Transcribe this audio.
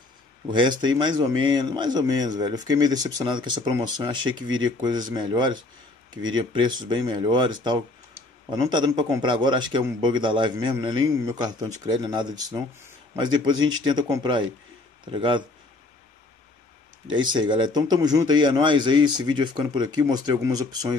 O resto aí mais ou menos, mais ou menos, velho. Eu fiquei meio decepcionado com essa promoção. Eu achei que viria coisas melhores, que viria preços bem melhores e tal. Ó, não tá dando pra comprar agora, acho que é um bug da live mesmo, não é nem o meu cartão de crédito, não é nada disso não. Mas depois a gente tenta comprar aí, tá ligado? E é isso aí, galera. Então tamo junto aí, é nóis aí. Esse vídeo vai ficando por aqui. Eu mostrei algumas opções.